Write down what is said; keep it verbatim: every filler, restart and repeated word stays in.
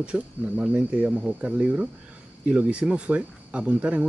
Normalmente íbamos a buscar libros y lo que hicimos fue apuntar en